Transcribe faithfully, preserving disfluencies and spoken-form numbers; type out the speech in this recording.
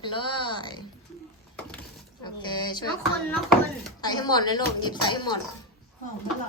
เลย โอเค ช่วย น้องคนน้องคน ใส่ให้หมดเลยลูกหยิบใส่ให้หมด หอมอร่อย